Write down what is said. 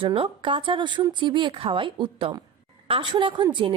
জন্য কাঁচা রসুন চিবিয়ে খাওয়াই উত্তম। আসুন এখন জেনে